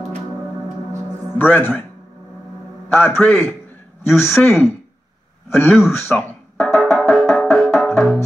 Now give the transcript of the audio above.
Brethren, I pray you sing a new song.